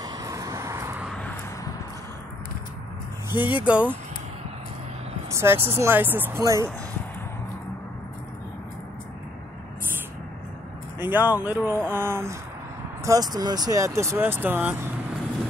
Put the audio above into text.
Here you go. Texas license plate. And y'all literal customers here at this restaurant.